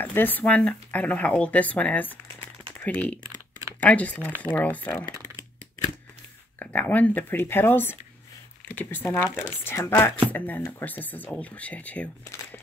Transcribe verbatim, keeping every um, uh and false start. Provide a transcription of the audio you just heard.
This one, I don't know how old this one is. Pretty, I just love floral, so got that one. The Pretty Petals, fifty percent off. That was ten bucks. And then, of course, this is old too.